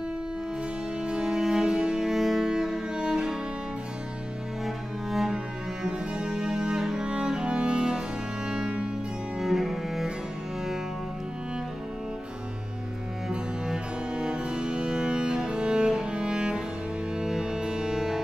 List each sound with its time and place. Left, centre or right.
1.0 s music: centre
4.6 s music: centre
5.9 s music: right
9.4 s cello: centre
14.1 s music: right